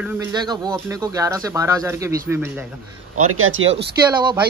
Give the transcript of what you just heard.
में मिल जाएगा, वो अपने को 11 से 12,000 के बीच में मिल जाएगा। और क्या चाहिए उसके अलावा भाई?